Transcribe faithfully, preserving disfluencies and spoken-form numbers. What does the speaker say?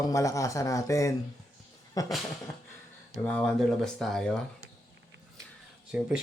Malakasan natin. Yung mga wonder, labas tayo. Siyempre,